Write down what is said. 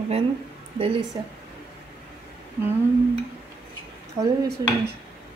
Tá vendo? Delícia. Olha isso, gente.